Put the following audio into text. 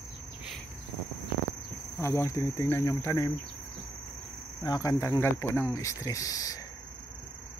Habang tinitingnan yung tanim, nakakatanggal po ng stress.